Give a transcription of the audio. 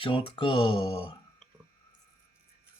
চমৎকার।